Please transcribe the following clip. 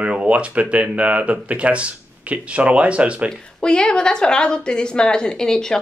Watch, but then the Cats shot away, so to speak. Well, yeah, well, that's what I looked at this margin and it shocked.